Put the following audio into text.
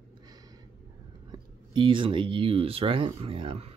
E's and the U's, right? Yeah.